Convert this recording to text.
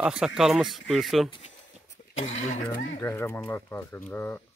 Ağsaqqalımız buyursun. Biz bugün Qəhrəmanlar Parkında.